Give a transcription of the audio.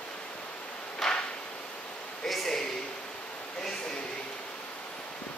Hey Sadie. Hey Sadie.